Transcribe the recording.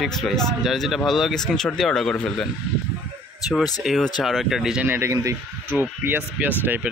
Fixed price. যারা যেটা ভালো লাগে স্ক্রিনশট দিয়ে অর্ডার করে ফেলবেন। এই হচ্ছে আরও একটা ডিজাইন, এটা কিন্তু একটু পিয়াস পিয়াস টাইপের।